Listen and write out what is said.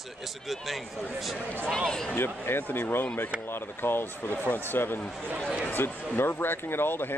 It's a good thing for us. You have Anthony Roan making a lot of the calls for the front seven. Is it nerve-wracking at all to